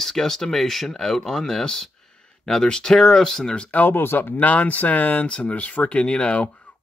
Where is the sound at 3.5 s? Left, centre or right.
Left.